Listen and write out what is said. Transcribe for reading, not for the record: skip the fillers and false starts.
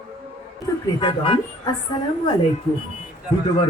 ক্রেতাগণ, আসসালামু আলাইকুম। Foot over.